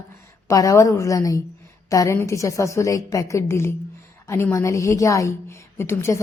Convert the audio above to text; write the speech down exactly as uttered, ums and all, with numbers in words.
पारावार उरला नाही. ताराने तिच्या सासूला एक पॅकेट दिले आणि म्हणाले, हे घ्या आई, मी तुमच्या.